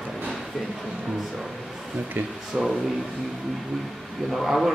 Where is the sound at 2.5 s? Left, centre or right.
Centre.